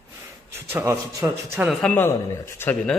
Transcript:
주차는 3만원이네요. 주차비는.